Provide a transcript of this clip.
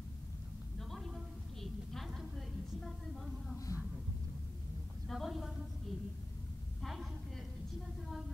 上り木付き単色市松紋様花。上り木付き彩色市松紋。